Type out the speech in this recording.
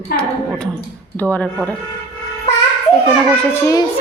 উঠোন দুয়ারের পরে। এখানে বসেছি।